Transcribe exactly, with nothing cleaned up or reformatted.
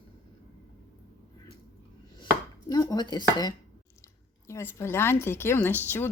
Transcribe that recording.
Ну, от і все. І ось погляньте, яке у нас чудо.